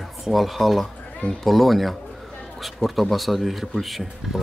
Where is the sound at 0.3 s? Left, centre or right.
Centre.